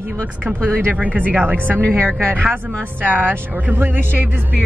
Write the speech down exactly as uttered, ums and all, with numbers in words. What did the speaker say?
He looks completely different because he got like some new haircut, has a mustache, or completely shaved his beard.